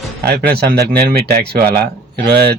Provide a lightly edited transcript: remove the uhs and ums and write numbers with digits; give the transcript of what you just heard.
Hi friends, అందరికి నేను మీ taxi వాళ్ళ. ఈరోజు.